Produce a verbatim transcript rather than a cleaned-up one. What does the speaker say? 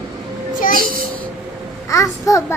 চল।